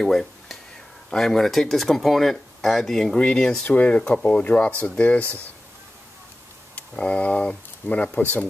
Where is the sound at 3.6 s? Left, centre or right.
Left.